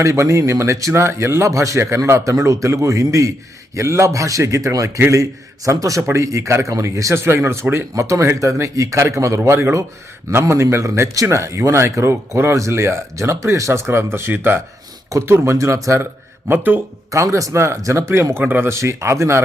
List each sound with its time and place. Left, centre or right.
0.0 s speech: right
4.9 s speech: right
5.2 s speech: right
15.3 s speech: right
16.5 s speech: right
17.1 s speech: right
18.4 s speech: right
18.8 s speech: right